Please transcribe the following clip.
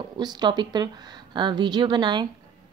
उस टॉपिक पर वीडियो बनाएं।